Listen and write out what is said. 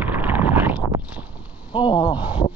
Oh.